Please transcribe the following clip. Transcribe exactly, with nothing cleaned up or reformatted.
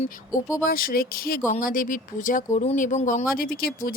উপবাস রেখে গঙ্গা দেবীর পূজা করুন এবং গঙ্গা দেবীকে পূজা।